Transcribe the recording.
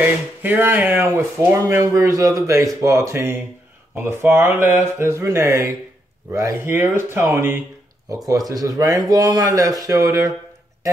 Here I am with four members of the baseball team. On the far left is Renee. Right here is Tony. Of course, this is Rainbow on my left shoulder.